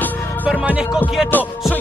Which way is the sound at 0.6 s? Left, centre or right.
Centre.